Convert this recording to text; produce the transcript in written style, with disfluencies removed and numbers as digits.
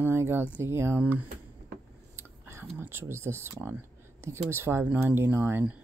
I got the, how much was this one? I think it was $5.99.